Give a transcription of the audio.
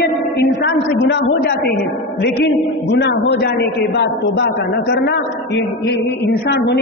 इंसान से गुनाह हो जाते हैं, लेकिन गुनाह हो जाने के बाद तौबा का न करना ये इंसान होने।